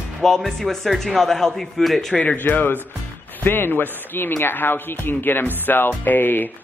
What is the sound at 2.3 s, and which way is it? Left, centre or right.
A man's voice, left.